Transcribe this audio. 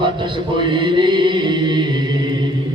বাতাস বৈরী।